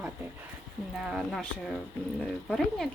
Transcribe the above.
Наше варення.